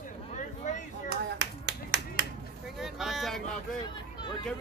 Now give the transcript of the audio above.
Bring her in, Maya. Contact now, babe. Work every.